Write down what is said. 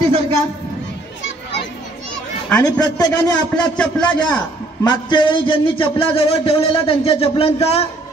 सारखा. आणि प्रत्येकाने आपल्या चपला घ्या. मागच्या वेळी ज्यांनी चपला जवळ ठेवलेला त्यांच्या चपलांचा.